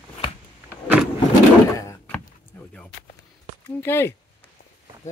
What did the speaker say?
Yeah, there we go. Okay.